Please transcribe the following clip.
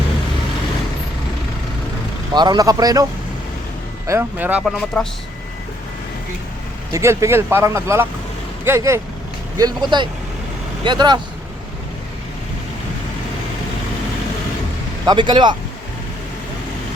Parang nakapreno. Ayun, mahirapan na matras. Pigil, pigil, parang naglalak. Sige, sige. Pigil mo konti. Sige, atras. Tabig kaliwa.